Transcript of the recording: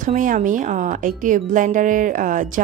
প্রথমেই আমি একটি ব্লেন্ডারের।